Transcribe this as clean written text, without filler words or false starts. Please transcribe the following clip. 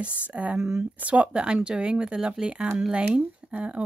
This swap that I'm doing with the lovely Anne Lane.